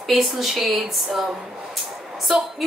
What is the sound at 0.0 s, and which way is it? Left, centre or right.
A woman's voice, centre.